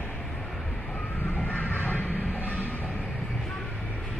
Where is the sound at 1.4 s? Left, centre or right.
Left.